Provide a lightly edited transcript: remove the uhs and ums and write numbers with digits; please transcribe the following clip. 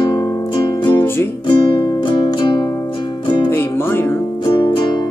G, A minor,